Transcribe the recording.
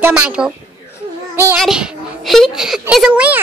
The Michael. And it's a lamp.